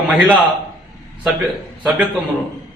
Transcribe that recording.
మహిళా సభ్యత్వం.